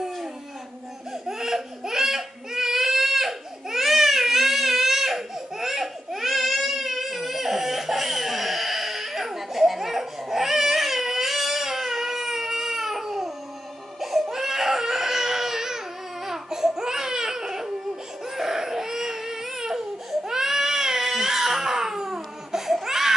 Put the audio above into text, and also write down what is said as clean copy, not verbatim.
Nate enak ya.